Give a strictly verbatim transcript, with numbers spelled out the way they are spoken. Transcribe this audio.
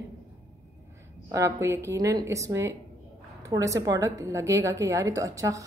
और आपको यकीनन इसमें थोड़े से प्रोडक्ट लगेगा कि यार ये तो अच्छा।